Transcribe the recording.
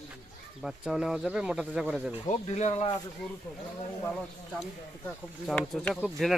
বাচ্চাও নেওয়া যাবে, মোটা তাজা করা যাবে। খুব ঢিলে আছে গরু তো, গরু ভালো, চাম খুব। চামচোচা খুব ঢিলা।